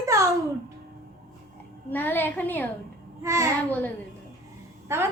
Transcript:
Out. নাহলে এখনই out. হ্যাঁ। হ্যাঁ বলে দিল। তারপর।